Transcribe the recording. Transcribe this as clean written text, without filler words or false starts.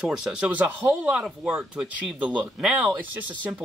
torso. So it was a whole lot of work to achieve the look. Now, it's just a simple